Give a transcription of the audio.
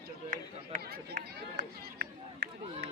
কাটাচ্ছে।